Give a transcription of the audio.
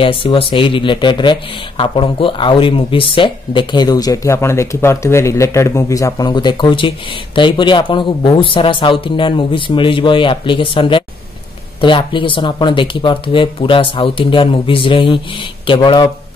ଆସିବ, ସେଇ ରିଲେଟେଡ୍ରେ ଆପଣଙ୍କୁ ଆହୁରି ମୁଭିଜ୍ ସେ ଦେଖାଇ ଦେଉଛି। ଏଠି ଆପଣ ଦେଖିପାରୁଥିବେ, ରିଲେଟେଡ୍ ମୁଭିଜ୍ ଆପଣଙ୍କୁ ଦେଖାଉଛି। ତ ଏହିପରି ଆପଣଙ୍କୁ ବହୁତ ସାରା south Indian movies ମିଳିଯିବ ଏଇ ଆପ୍ଲିକେସନରେ। ତେବେ ଆପ୍ଲିକେସନ ଆପଣ ଦେଖିପାରୁଥିବେ, ପୁରା ସାଉଥ ଇଣ୍ଡିଆନ ମୁଭିଜରେ ହିଁ କେବଳ।